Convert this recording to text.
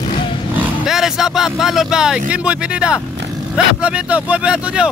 Teres Apat, followed by Kimboy Pineda, Rap Lamito, Boy Boy Antonio.